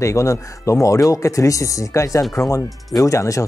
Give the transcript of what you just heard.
이거는 너무 어렵게 들릴 수 있으니까 일단 그런 건 외우지 않으셔도.